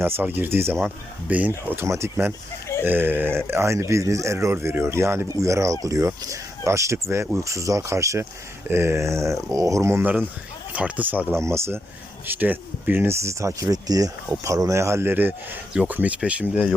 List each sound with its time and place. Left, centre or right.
0.0 s speech: right
1.7 s speech: right
2.8 s speech: right
4.4 s speech: right
10.0 s speech: right
11.3 s speech: right
12.3 s speech: right
13.1 s speech: right
15.1 s speech: right